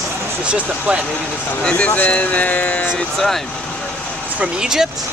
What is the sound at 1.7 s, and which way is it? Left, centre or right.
Speech, left.